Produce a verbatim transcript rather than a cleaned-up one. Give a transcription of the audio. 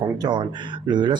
ของจร หรือ